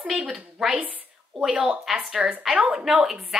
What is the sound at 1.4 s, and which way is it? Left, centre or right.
Speech, centre.